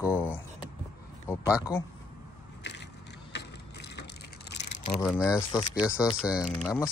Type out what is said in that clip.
Opaco. Ordené estas piezas en Amazon.